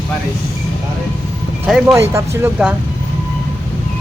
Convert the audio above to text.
Paris. Sa'yo boy, tapsilog ka.